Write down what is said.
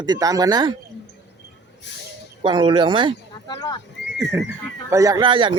ติดตามกันนะ กวางรูเรื่องไหม ตลอด ไปอยากได้อย่าง